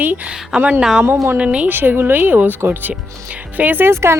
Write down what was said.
আমার নামও মনে নেই, সেগুলোই ইউজ করছি। ফেসেস।